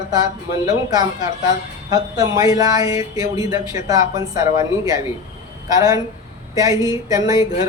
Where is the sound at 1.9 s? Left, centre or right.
Centre.